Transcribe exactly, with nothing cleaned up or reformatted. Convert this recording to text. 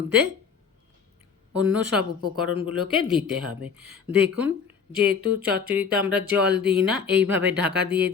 মধ্যে অন্য সব উপকরণগুলোকে দিতে হবে। দেখুন, যেহেতু চচ্চড়িতে আমরা জল দিই না, এইভাবে ঢাকা দিয়ে।